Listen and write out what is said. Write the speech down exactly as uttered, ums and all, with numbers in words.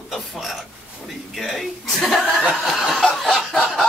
What the fuck? What are you, gay?